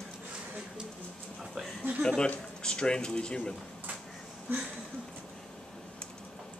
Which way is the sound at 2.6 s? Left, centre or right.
Left.